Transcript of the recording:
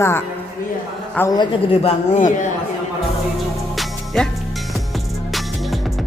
Aulanya gede banget. Ya.